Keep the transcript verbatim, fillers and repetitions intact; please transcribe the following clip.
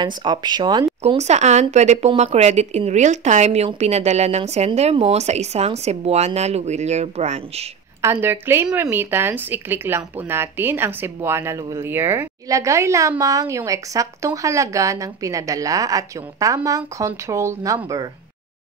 Option, kung saan pwede pong makredit in real time yung pinadala ng sender mo sa isang Cebuana Lhuillier branch. Under Claim Remittance, i-click lang po natin ang Cebuana Lhuillier. Ilagay lamang yung eksaktong halaga ng pinadala at yung tamang control number.